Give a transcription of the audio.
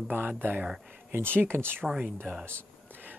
By there, and she constrained us.